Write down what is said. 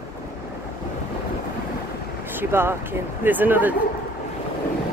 She barking. There's another.